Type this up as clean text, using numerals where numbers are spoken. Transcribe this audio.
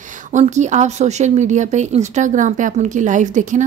उनकी आप social media पे, इंस्टाग्राम पे आप उनकी लाइफ देखें ना।